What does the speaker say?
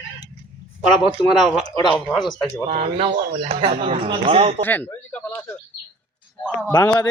ওরা বর্তমানে ওরা ভালো। বাংলাদেশ।